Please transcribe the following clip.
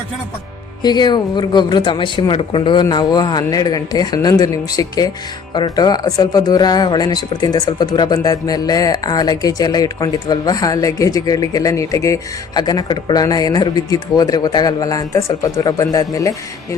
ಹೀಗೆ ಒಬ್ರಿಗೊಬ್ರು ತಮಾಷೆ ಮಾಡಿಕೊಂಡು ನಾವು 12 ಗಂಟೆ 11 ನಿಮಿಷಕ್ಕೆ ಹೊರಟು. ಸ್ವಲ್ಪ ದೂರ ಹೊಳೆನರಸೀಪುರದಿಂದ ಸ್ವಲ್ಪ ದೂರ ಬಂದಾದ್ಮೇಲೆ ಆ ಲಗೇಜ್ ಎಲ್ಲ ಇಟ್ಕೊಂಡಿದ್ವಲ್ವ, ಆ ಲಗೇಜ್ಗಳಿಗೆಲ್ಲ ನೀಟಾಗಿ ಹಗ್ಗನ ಕಟ್ಕೊಳ್ಳೋಣ, ಏನಾದ್ರು ಬಿದ್ದಿದ್ದು ಹೋದ್ರೆ ಗೊತ್ತಾಗಲ್ವಲ್ಲ ಅಂತ ಸ್ವಲ್ಪ ದೂರ ಬಂದಾದ್ಮೇಲೆ.